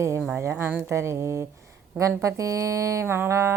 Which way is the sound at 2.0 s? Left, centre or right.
Right.